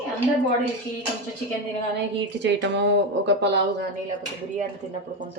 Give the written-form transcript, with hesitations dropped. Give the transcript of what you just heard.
అందరి బాడీకి కొంచెం చికెన్ తినగానే హీట్ చేయటము, ఒక పలావ్ కానీ లేకపోతే బిర్యానీ తిన్నప్పుడు కొంత.